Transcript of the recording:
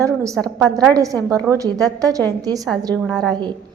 नुसार 15 डिसेंबर रोजी दत्त जयंती साजरी होणार आहे.